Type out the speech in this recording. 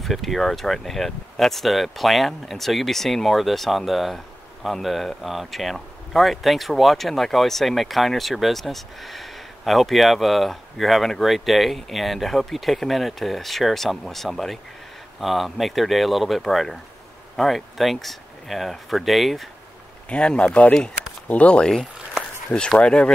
50 yards right in the head. That's the plan, and so you'll be seeing more of this on the channel. All right, thanks for watching. Like I always say, make kindness your business. I hope you're having a great day, and I hope you take a minute to share something with somebody. Make their day a little bit brighter. All right, thanks for Dave and my buddy Lily, who's right over